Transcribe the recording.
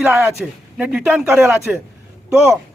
લાયા છે ને ડિટેન કરેલા છે. તો.